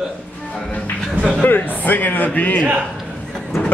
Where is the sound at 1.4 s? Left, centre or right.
Left.